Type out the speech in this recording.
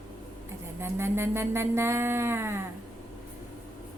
นั่นนั่นนั่นนั่นนั่นน่า